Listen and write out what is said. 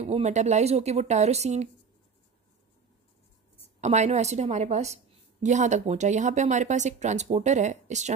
वो मेटाबलाइज होके वो tyrosine amino acid हमारे पास यहाँ तक पहुँचा। यहाँ पे हमारे पास एक ट्रांसपोर्टर है, इस